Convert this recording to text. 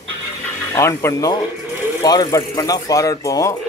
On பண்ணோம், forward button பண்ணால் forward போவோம்.